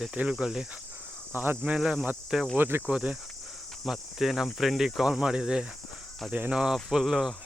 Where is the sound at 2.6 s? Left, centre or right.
Right.